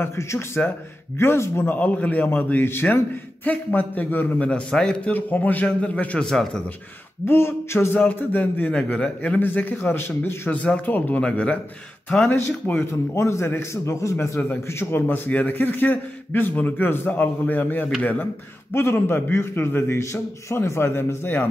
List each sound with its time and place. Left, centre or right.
0.0 s a man's voice: left
1.8 s a man's voice: left
4.5 s a man's voice: centre
5.1 s a man's voice: left; by 6.6 s centre
7.2 s a man's voice: left
8.0 s a man's voice: left
9.4 s a man's voice: left
10.5 s a man's voice: left
12.8 s a man's voice: left
14.7 s a man's voice: left
18.7 s a man's voice: left